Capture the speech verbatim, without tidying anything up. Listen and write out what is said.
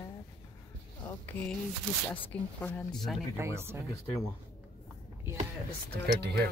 Okay, he's asking for hand Look at your wheel. Sanitizer. Look at the steering wheel. Yeah, the steering Compared to here.